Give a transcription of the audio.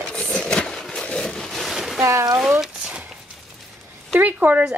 About 3/4